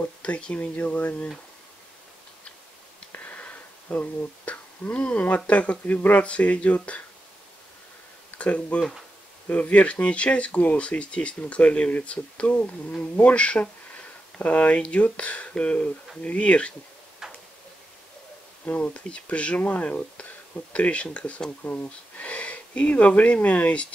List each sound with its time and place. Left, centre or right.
0.2 s speech: left
3.1 s a sound: left
5.3 s speech: left
8.4 s speech: left
17.2 s tick-tock: centre
18.7 s speech: left